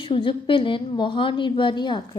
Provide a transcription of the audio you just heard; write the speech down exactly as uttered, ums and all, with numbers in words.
সুযোগ পেলেন মহানির্বাণী আখড়া।